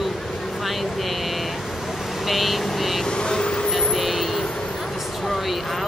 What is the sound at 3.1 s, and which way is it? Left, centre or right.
Speech, left.